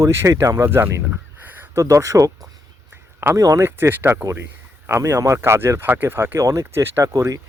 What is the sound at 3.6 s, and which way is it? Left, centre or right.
Speech, right.